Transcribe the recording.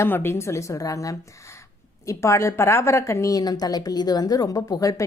அப்படின்னு சொல்லி சொல்கிறாங்க. இப்பாடல் பராபரக் கண்ணி என்னும் தலைப்பில் இது வந்து ரொம்ப புகழ்பெற்ற.